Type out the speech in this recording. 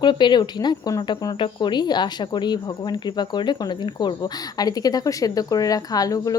পেরে উঠি না, কোনোটা কোনোটা করি। আশা করি ভগবান কৃপা করলে কোনো দিন করবো। আর এদিকে দেখো সেদ্ধ করে রাখা আলুগুলো।